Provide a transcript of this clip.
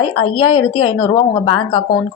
5500 ரூபா உங்கள் bank account.